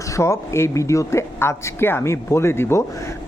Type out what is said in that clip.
সব এই ভিডিওতে আজকে আমি বলে দিব।